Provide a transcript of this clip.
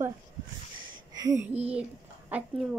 Едет от него.